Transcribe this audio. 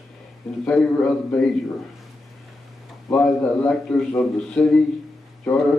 in favor of the major by the electors of the city charter.